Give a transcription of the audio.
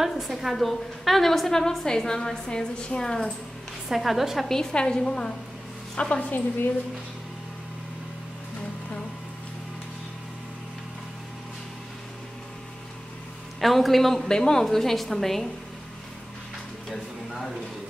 Olha esse secador. Ah, eu nem mostrei pra vocês, né? No Essenza tinha secador, chapinha e ferro de engomar. Olha a portinha de vidro. Então. É um clima bem bom, viu, gente, também. Aqui é as luminárias.